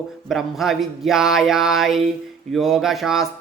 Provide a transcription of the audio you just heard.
ब्रह्मविद्यायाै।